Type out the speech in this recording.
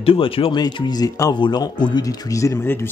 De voiture, mais utiliser un volant au lieu d'utiliser les manettes du